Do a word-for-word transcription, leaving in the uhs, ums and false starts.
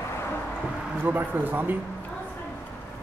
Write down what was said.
Let's go back for the zombie.